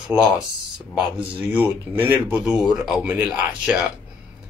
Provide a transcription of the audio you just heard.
استخلاص بعض الزيوت من البذور أو من الأعشاب.